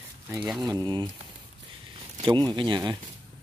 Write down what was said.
Hay gắn mình trúng rồi cả nhà ơi.